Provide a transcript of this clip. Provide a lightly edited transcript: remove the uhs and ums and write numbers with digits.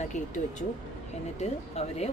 ഇട്ട് വെച്ചു. എന്നിട്ട് അവരെ.